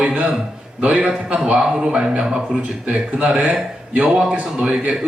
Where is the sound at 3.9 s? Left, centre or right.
Right.